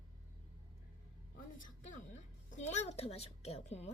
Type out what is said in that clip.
완전 작게 나오네. 국물부터 마셔볼게요. 국물.